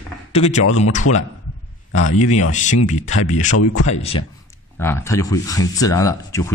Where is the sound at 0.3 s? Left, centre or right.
Centre.